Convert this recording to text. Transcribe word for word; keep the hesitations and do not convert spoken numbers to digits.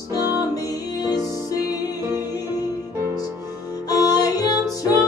Stormy seas. I am strong.